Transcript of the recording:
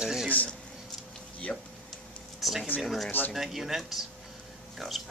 That is. Yep. Stick him in with Blood Knight unit. Goes.